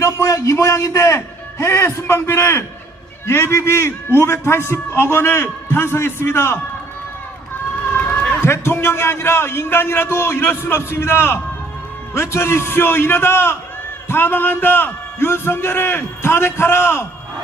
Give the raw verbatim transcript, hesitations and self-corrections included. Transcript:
이런 모양, 이 모양인데 해외 순방비를 예비비 오백팔십억 원을 편성했습니다. 대통령이 아니라 인간이라도 이럴 순 없습니다. 외쳐주십시오. 이러다 다 망한다. 윤석열을 탄핵하라.